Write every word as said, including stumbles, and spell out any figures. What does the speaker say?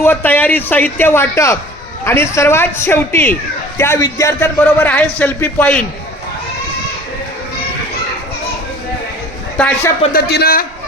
व तयारी साहित्य वाटप आणि सर्वात शेवटी त्या विद्यार्थ्यांबरोबर आहे सेल्फी पॉईंट. तर अशा पद्धतीनं.